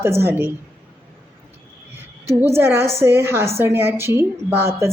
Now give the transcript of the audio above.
झाली. तू जरासे हासण्याची बात.